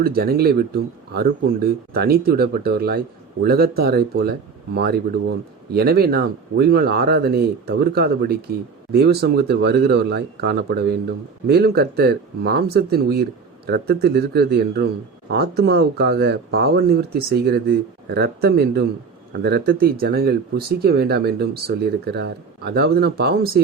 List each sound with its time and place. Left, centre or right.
0.0 s speech: right